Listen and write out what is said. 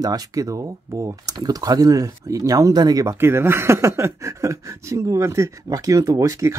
아쉽게도 뭐 이것도 각인을 야옹단에게 맡겨야 되나? 친구한테 맡기면 또 멋있게.